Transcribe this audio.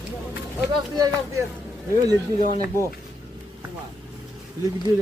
লিখবি অনেক। লিখবি।